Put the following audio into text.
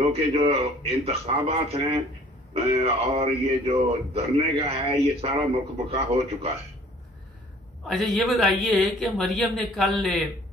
क्योंकि जो इंतखाबात हैं और ये जो धरने का है, ये सारा मुकमुका हो चुका है। अच्छा, ये बताइए कि मरियम ने कल।